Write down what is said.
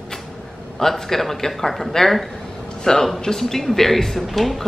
Let's get him a gift card from there. So just something very simple.